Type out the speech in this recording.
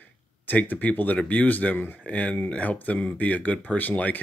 take the people that abused him and help them be a good person like